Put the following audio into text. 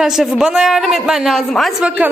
Çarşafı bana yardım etmen lazım. Aç bakalım.